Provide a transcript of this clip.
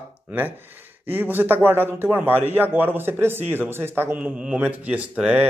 né? E você está guardado no teu armário. E agora você precisa, você está num momento de estresse.